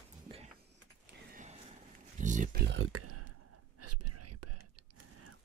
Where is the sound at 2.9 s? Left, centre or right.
Right.